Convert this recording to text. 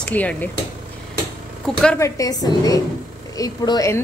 అండి కుక్కర్ పెట్టేసింది. ఇప్పుడు.